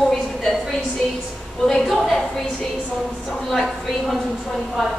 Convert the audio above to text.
Tories with their 3 seats. Well, they got their 3 seats on something like 325